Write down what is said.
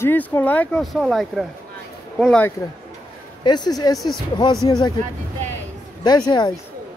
Jeans com lycra ou só lycra? Com lycra. Esses rosinhas aqui. Tá de 10. 10 reais.